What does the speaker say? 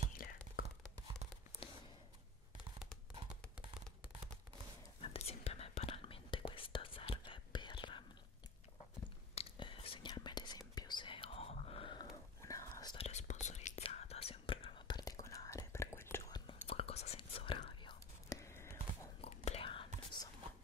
Ecco. Ad esempio a me banalmente questa serve per segnarmi ad esempio se ho una storia sponsorizzata, se è un programma particolare per quel giorno, qualcosa senza orario, o un compleanno, insomma.